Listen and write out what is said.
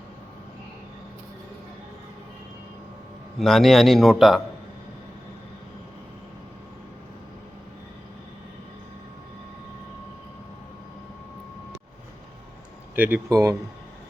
नाणे आणि नोटा. टेलिफोन.